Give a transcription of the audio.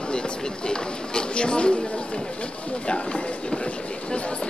Цветы. Почему? Да, с днем рождения.